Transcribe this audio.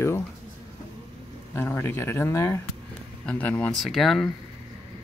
In order to get it in there. And then once again,